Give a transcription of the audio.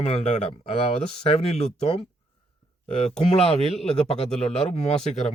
என்ற இடம், அதாவது செவனிலுத்தோம் கும்லாவில் இது பக்கத்தில் உள்ள ஒரு முவாசிக்கிற.